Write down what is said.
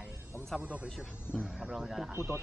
我们差不多回去吧。差不多。不多。